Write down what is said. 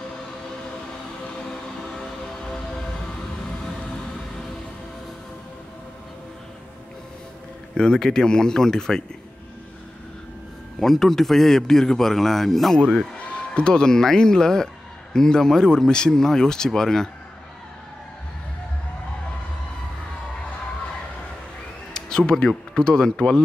இது வந்து KTM 125. 125 எப்படி இருக்குது பாருங்களேன். இன்னும் ஒரு 2009 இந்த மாதிரி ஒரு மிஷின்னா யோசிச்சு பாருங்கள். Super Duke 2012.